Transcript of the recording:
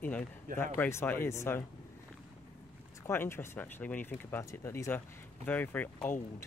You know, that gravesite is. So it's quite interesting actually when you think about it, that these are very, very old.